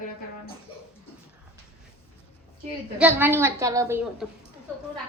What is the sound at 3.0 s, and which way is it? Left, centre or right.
A child's voice, centre.